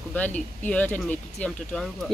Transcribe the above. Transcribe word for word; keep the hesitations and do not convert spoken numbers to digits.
Kubali hiyo yote nimepitia mtoto wangu.